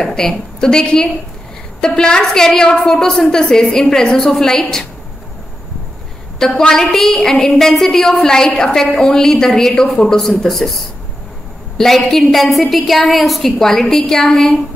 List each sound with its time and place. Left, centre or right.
0.0 s a woman's voice: centre
6.7 s a woman's voice: centre